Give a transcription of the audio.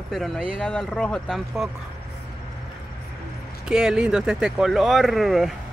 Pero no ha llegado al rojo tampoco. Qué lindo está este color.